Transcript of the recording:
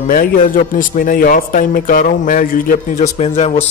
मैं ये जो अपनी स्पिन है ये ऑफ टाइम में कर रहा हूँ। मैं यूजली अपनी जो स्पिन है वो